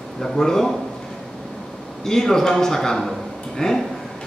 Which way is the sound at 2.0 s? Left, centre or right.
Centre.